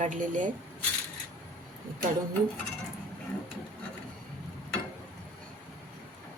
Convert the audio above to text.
काढलेले आहे, काढून घेऊ.